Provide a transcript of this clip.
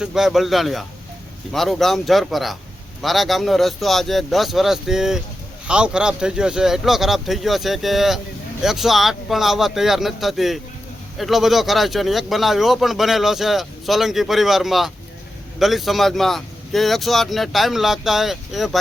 ભાઈ બલદાણિયા, મારું ગામ ઝરપરા. મારા ગામનો રસ્તો આજે 10 વર્ષથી હાવ ખરાબ થઈ ગયો છે. એટલો ખરાબ થઈ ગયો છે કે 108 પણ આવવા તૈયાર નથી થતી, એટલો બધો ખરાબ છે. અને એક બનાવ એવો પણ બનેલો છે સોલંકી પરિવારમાં, દલિત સમાજમાં, કે 108ને ટાઈમ લાગતા એ.